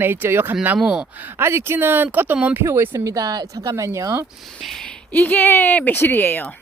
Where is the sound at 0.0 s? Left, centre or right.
Right.